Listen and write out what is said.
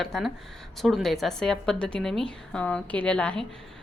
करताना सोडून द्यायचं. असं या पद्धतीने मी केलेलं आहे.